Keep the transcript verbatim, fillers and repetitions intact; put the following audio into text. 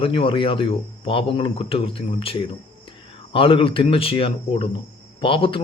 അറിഞ്ഞോ അറിയാതെയോ പാപങ്ങളും കുറ്റകൃത്യങ്ങളും ചെയ്യുന്നു. ആളുകൾ തിന്മ ചെയ്യാൻ ഓടുന്നു. പാപത്തിന്.